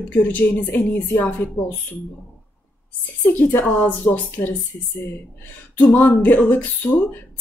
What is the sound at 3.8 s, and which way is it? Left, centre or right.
Speech, left.